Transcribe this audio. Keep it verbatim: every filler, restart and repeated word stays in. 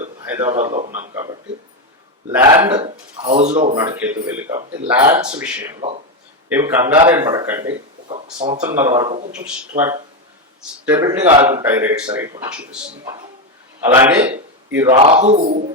హైదరాబాద్లో ఉన్నాం కాబట్టి ల్యాండ్ హౌస్లో ఉన్నాడు కేతు వెళ్ళి కాబట్టి ల్యాండ్స్ విషయంలో ఏమి కంగారేం పడకండి. ఒక సంవత్సరంన్నర వరకు కొంచెం స్ట్ర స్టెబిలిటీగా ఆగి ఉంటాయి రేట్స్ అనేటువంటి చూపిస్తుంది. అలాగే ఈ రాహువు.